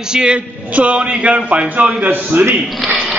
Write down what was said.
一些作用力跟反作用力的实例。